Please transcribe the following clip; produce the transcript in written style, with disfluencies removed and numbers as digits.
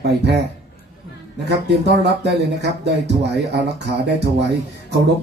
ไปแพร่ นะครับเตรียมต้อนรับได้เลยนะครับได้ถวายอารักขาได้ถวายเคารพ